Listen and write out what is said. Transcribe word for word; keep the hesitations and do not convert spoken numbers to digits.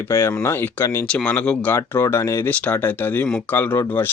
అయిపోయామన్నా. ఇక్కడ నుంచి మనకు ఘాట్ రోడ్ అనేది స్టార్ట్ అవుతుంది. ముక్కాల్ రోడ్.